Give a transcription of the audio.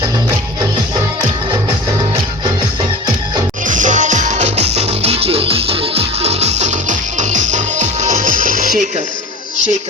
DJ Shaker, Shaker.